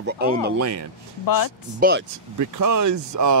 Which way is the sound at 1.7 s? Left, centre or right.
Centre.